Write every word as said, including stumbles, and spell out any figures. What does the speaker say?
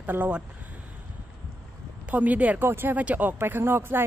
ตลอด พอมีแดดก็ใช่ว่าจะออกไปข้างนอกได้